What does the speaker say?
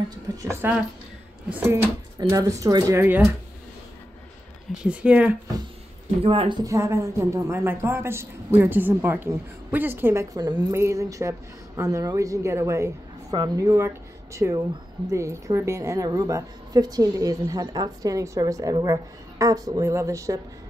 To put your stuff. You see another storage area. She's here. You go out into the cabin. Again, don't mind my garbage. We are disembarking. We just came back from an amazing trip on the Norwegian Getaway from New York to the Caribbean and Aruba, 15 days, and had outstanding service everywhere. Absolutely love this ship.